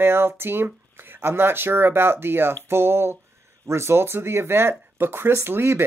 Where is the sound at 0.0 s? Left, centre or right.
Right.